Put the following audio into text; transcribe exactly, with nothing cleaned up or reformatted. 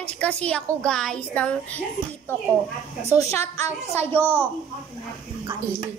Kasi ako guys ng tito ko. So shout out sa'yo. Kainin.